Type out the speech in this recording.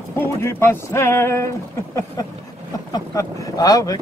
Fou du passé. Avec.